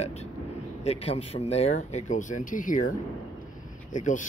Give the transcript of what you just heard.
It comes from there, it goes into here, it goes